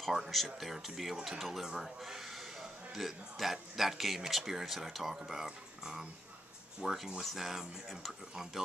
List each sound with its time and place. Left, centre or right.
0.3 s speech: centre
1.1 s speech: centre
1.4 s speech: centre